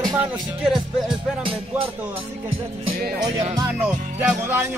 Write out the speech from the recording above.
Hermano, si quieres, espérame el cuarto, así que te espera. Oye, hermano, te hago daño.